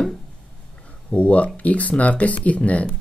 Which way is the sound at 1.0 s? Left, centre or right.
Left.